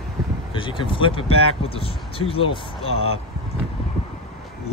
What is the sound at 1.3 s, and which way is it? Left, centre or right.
Speech, left.